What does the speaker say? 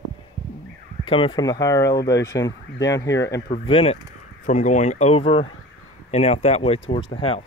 Coming from the higher elevation down here and prevent it from going over and out that way towards the house.